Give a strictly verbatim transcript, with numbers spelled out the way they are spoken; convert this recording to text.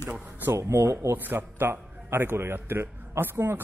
そう、藻を使ったあれこれをやってる。あそこが。